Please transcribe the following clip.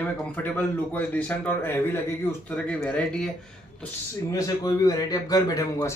में comfortable, look wise decent और heavy लगेगी, उस तरह की वैरायटी है। तो इनमें से कोई भी वैरायटी आप घर बैठे मंगवा।